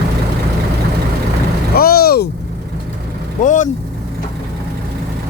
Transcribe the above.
โอ้ ปูน